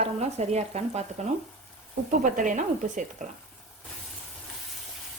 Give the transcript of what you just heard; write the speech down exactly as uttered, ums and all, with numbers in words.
காரம்லாம் சரியாக இருக்கான்னு பார்த்துக்கணும். உப்பு பத்தலைன்னா உப்பு சேர்த்துக்கலாம்.